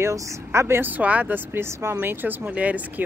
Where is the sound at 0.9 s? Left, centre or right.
Right.